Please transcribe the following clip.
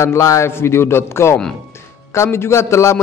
livevideo.com. Kami juga telah